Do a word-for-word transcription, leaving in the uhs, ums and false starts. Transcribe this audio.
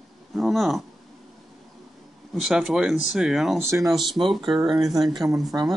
I don't know. We'll just have to wait and see. I don't see no smoke or anything coming from it.